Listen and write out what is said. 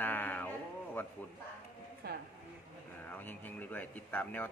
โอ้ วันพุธ ค่ะ เอาเฮงๆ เรื่อยๆ ติดตามแนว